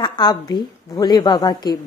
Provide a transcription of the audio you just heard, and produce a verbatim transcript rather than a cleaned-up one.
आप भी भोले बाबा के।